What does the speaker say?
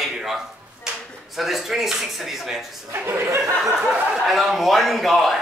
Heavy, right? So there's 26 of these mattresses. And I'm one guy.